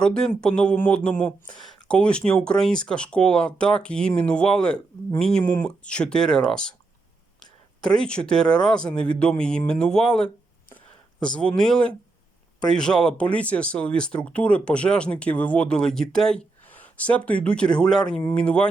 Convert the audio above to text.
1 по новомодному, колишня українська школа, так, її мінували мінімум 4 рази. 3-4 рази невідомі її мінували, дзвонили, приїжджала поліція, силові структури, пожежники, виводили дітей. Себто йдуть регулярні мінування.